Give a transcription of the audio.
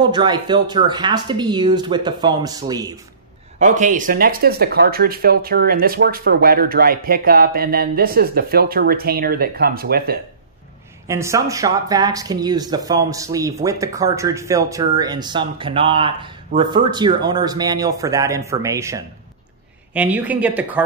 Dry filter has to be used with the foam sleeve. Okay, so next is the cartridge filter, and this works for wet or dry pickup, and then this is the filter retainer that comes with it. And some shop vacs can use the foam sleeve with the cartridge filter and some cannot. Refer to your owner's manual for that information. And you can get the